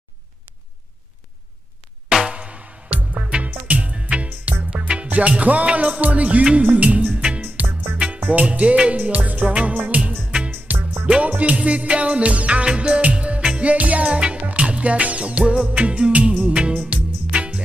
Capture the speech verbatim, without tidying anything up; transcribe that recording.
Jah call upon you, for day you're strong. Don't you sit down and idle. Yeah, yeah, I've got your work to do.